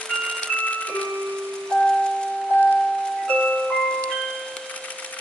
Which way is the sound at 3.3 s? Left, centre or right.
Left.